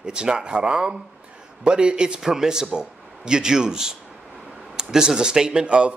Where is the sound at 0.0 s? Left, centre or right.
Centre.